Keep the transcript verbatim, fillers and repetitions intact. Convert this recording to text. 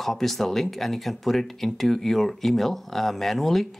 Copies the link and you can put it into your email uh, manually.